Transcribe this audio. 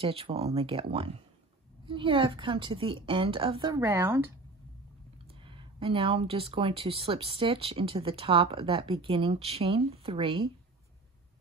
Stitch will only get one. And here I've come to the end of the round, and now I'm just going to slip stitch into the top of that beginning chain 3.